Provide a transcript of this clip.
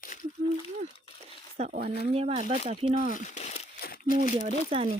สะอ่อนนำยายวาดบ่จ้ะพี่น้อง หมู่เดียวได้อจ้ะนี่